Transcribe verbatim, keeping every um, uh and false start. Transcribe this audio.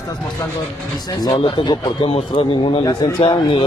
Estás mostrando licencia. No le tengo por qué mostrar ninguna licencia ni.